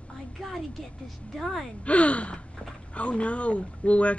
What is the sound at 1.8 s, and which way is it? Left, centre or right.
Speech, left.